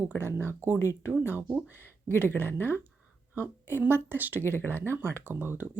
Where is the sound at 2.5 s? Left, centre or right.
Left.